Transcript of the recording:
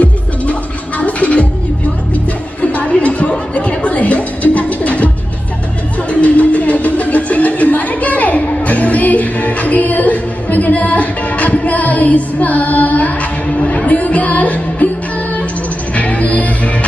Look at it. Look at you, smart. You got, you are.